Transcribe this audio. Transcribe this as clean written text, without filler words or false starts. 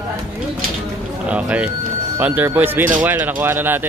Okay. Wonder Boys, been a while na nakuha na natin.